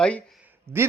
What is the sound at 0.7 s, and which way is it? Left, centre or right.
Speech, right.